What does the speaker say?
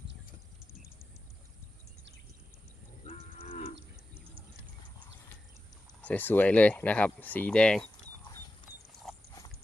สวยๆเลยนะครับ สีแดง